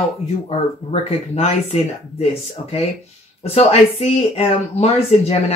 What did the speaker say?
You are recognizing this, okay? So I see Mars in Gemini.